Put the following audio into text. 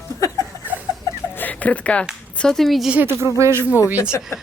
Kredka, co ty mi dzisiaj tu próbujesz wmówić?